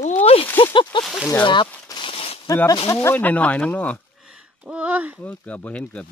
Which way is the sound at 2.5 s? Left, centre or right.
Left.